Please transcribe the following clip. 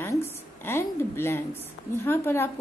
Blanks and blanks. यहाँ पर आपको।